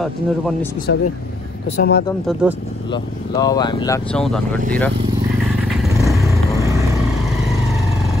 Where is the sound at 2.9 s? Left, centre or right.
Centre.